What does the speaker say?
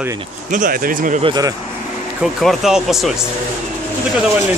Ну да, это, видимо, какой-то квартал посольств. Ну, такой довольно.